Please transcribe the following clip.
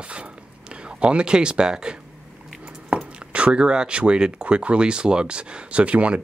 On the case back, trigger actuated quick release lugs. So if you want to